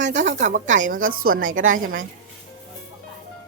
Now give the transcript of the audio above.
มันก็เท่ากับว่าไก่มันก็ส่วนไหนก็ได้ใช่ไหม?